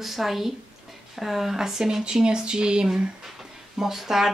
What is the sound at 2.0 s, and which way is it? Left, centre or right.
Speech, centre.